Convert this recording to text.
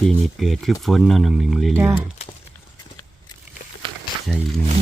ปีนี้เกิดคือฝนเนาะน้องหนึ่งเรื่อยๆ ใส่อีกหนึ่ง